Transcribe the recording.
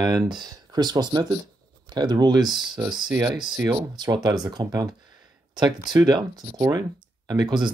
And crisscross method. Okay, the rule is CaCl. Let's write that as the compound. Take the 2 down to the chlorine, and because there's